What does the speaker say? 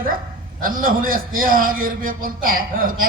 ನನ್ನ ಹುಲಿಯ ಸ್ನೇಹ ಹಾಗೆ ಇರಬೇಕು ಅಂತ.